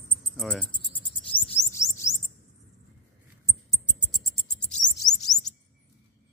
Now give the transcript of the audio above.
Oh yeah.